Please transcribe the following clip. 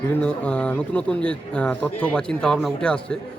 বিভিন্ন নতুন নতুন যে তথ্য বা চিন্তাভাবনা উঠে আসছে।